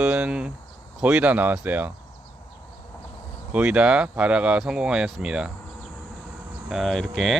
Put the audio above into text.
거의 다 나왔어요. 거의 다 발아가 성공하였습니다. 자, 이렇게.